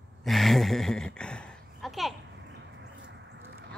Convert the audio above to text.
Okay.